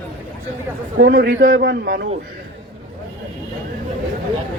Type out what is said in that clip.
কোন হৃদয়বান মানুষ।